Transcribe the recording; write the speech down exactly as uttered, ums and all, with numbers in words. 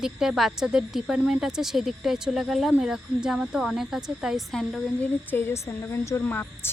দিকটায় বাচ্চাদের ডিপার্টমেন্ট আছে, সেই দিকটায় চলে গেলাম। এরকম জামা তো অনেক আছে, তাই স্যান্ডো গেঞ্জি নিচ্ছে। এই যে স্যান্ডো গেঞ্জি ওর মাপছি।